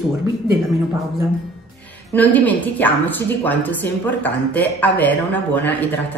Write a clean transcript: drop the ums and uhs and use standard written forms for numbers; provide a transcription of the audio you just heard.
Disturbi della menopausa. Non dimentichiamoci di quanto sia importante avere una buona idratazione.